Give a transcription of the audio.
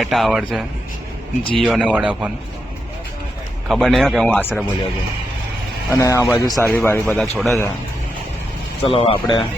Tower છે જીઓ અને Vodafone. ખબર નહીં હોય કે હું આશરે બોલ્યો છું. અને આ બાજુ સારી બારી બધા છોડે છે. ચલો, આપણે.